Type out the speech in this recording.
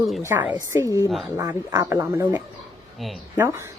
လို့ရတယ်စစ်ရေးမှာလာပြီးအာပလာမလုံးနဲ့ နော်။